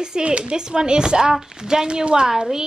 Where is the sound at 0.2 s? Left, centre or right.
Right.